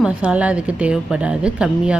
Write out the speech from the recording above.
மசாலா அதுக்கு தேவைப்படாது, கம்மியாக.